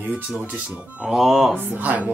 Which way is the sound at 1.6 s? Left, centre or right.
Right.